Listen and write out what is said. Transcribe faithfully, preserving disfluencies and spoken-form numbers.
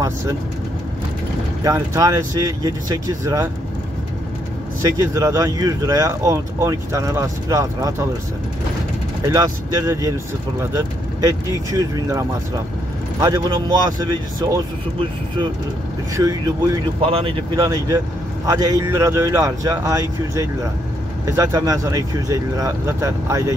Alamazsın. Yani tanesi yedi sekiz lira. sekiz liradan yüz liraya on, on iki tane lastik rahat rahat alırsın. E lastikleri de diyelim sıfırladın. Etti iki yüz bin lira masraf. Hadi bunun muhasebecisi, o susu bu susu, şuydu buydu falanıydı filanıydı. Hadi elli lira da öyle harca. Ha iki yüz elli lira. E zaten ben sana iki yüz elli lira zaten ayda